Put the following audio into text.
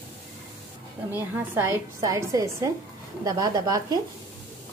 तो मैं यहाँ साइड साइड से इसे दबा दबा के।